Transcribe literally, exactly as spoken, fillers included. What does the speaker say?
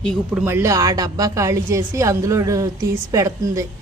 ఇక ఇప్పుడు మళ్ళీ ఆ డబ్బా ఖాళీ చేసి అందులో తీసి పెడుతుంది.